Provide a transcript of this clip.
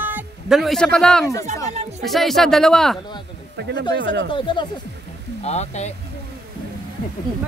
Dalawa, isa pa lang. Isa-isa, dalawa. Tagilan ba yung ano? Okay.